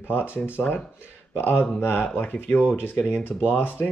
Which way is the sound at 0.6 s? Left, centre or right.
Left.